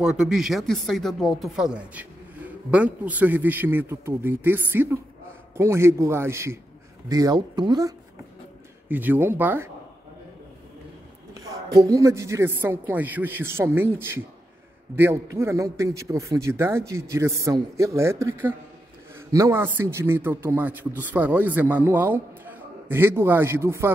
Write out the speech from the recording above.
Porta-objeto e saída do alto-falante. Banco, seu revestimento todo em tecido, com regulagem de altura e de lombar. Coluna de direção com ajuste somente de altura, não tem de profundidade, direção elétrica. Não há acendimento automático dos faróis, é manual. Regulagem do farol.